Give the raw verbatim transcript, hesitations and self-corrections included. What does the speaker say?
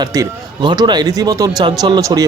শিক্ষার্থীর। ঘটনায় রীতিমতন চাঞ্চল্য ছড়িয়ে।